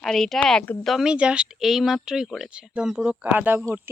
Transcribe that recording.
আর এটা একদমই জাস্ট এইমাত্রই করেছে, একদম পুরো কাদা ভর্তি।